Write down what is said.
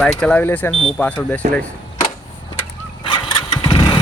Bike ચલાવી લેશે ને હું પાછળ બેસી લઈશ.